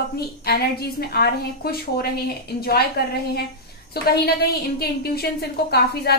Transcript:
अपनी एनर्जीज में आ रहे हैं, खुश हो रहे हैं, एंजॉय कर रहे हैं। सो कहीं ना कहीं इनके इंट्यूशन इनको काफी ज्यादा।